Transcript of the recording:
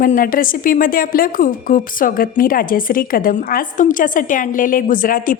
भन्नाट रेसिपीमध्ये आपलं खूप खूप स्वागत. मी राजश्री कदम आज तुमच्यासाठी आणलेले गुजराती.